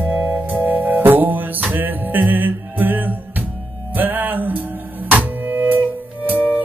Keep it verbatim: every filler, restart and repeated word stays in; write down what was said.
Oh, his head will bow.